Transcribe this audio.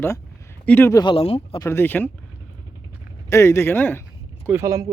ইটের উপরে ফালামু, আপনারা দেখেন, এই দেখেন, হ্যাঁ কই ফালাম।